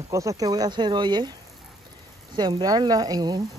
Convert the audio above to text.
Cosas que voy a hacer hoy es sembrarla en un